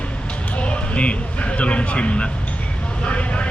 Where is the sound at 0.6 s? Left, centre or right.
Left.